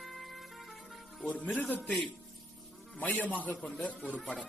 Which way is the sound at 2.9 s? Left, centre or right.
Left.